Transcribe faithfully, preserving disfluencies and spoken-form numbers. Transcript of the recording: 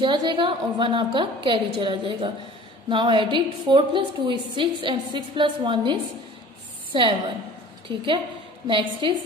आ जाएगा और वन आपका कैरी चला जाएगा। Now add it, four plus two is six and six plus one is seven. ठीक है, नेक्स्ट is.